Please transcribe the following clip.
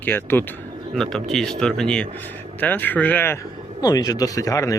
Тут на тамтій стороні теж вже, ну, він же досить гарний.